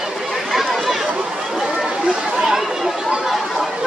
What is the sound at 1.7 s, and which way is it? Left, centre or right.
Chatter, centre.